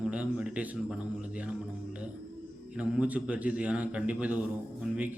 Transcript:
முடியல, மெடிடேஷன் பண்ண முடியல, தியானம் பண்ண முடியல. ஏன்னா மூச்சு பயிற்சி தியானம் கண்டிப்பாக இது ஒரு 1 வீக்.